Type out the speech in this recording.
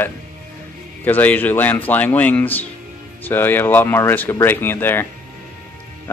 Because I usually land flying wings, so you have a lot more risk of breaking it there.